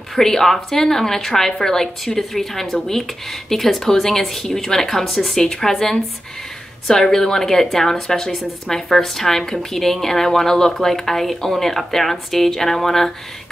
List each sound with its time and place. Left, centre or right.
0.1 s a woman's voice: centre